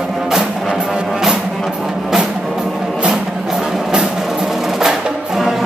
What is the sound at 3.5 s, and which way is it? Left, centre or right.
Music, centre.